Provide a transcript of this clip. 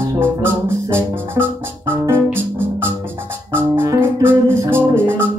Solo sé que tú eres joven.